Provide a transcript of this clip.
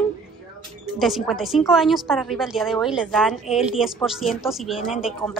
De 55 años para arriba el día de hoy les dan el 10% si vienen de compra.